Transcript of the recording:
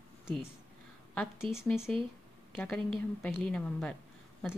30। अब 30 में से क्या करेंगे हम, 1 नवंबर मतलब।